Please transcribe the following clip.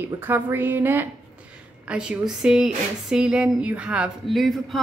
Recovery unit. As you will see in the ceiling, you have louver.